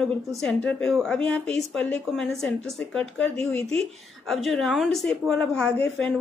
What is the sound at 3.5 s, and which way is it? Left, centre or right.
Speech, right.